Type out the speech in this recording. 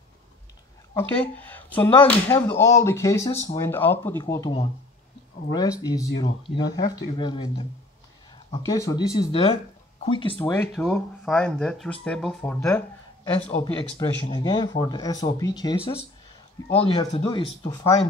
Okay, so now you have all the cases when the output equal to 1, rest is 0. You don't have to evaluate them. Okay, so this is the quickest way to find the truth table for the SOP expression. Again, for the SOP cases, all you have to do is to find